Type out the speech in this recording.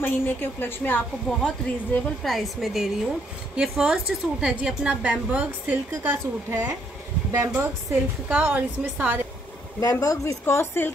महीने के उपलक्ष्य में आपको बहुत रीजनेबल प्राइस में दे रही हूँ। ये फर्स्ट सूट है जी अपना बैम्बर्ग सिल्क का सूट है, बैम्बर्ग सिल्क का, और इसमें सारे Bamberg viscose silk.